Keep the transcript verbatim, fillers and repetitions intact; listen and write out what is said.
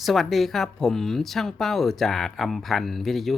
สวัสดีครับ ผมช่างเป้าจากอัมพันธ์วิทยุ